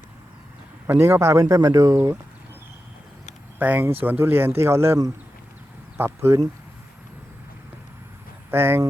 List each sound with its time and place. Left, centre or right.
0.9 s speech: right
3.6 s speech: right
6.0 s speech: right
8.4 s speech: right